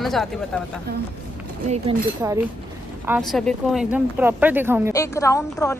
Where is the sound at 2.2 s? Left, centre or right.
Centre.